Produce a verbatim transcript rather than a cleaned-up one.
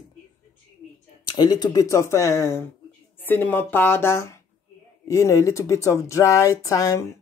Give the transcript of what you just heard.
A little bit of um, cinnamon powder, you know, a little bit of dry thyme.